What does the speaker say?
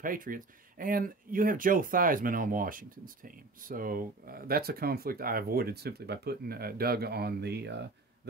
Patriots. And you have Joe Theismann on Washington's team. So that's a conflict I avoided simply by putting Doug on the